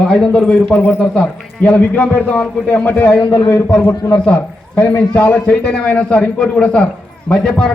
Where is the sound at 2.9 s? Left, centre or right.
Left.